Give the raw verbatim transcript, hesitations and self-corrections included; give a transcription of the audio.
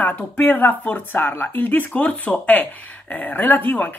Per rafforzarla. Il discorso è eh, relativo anche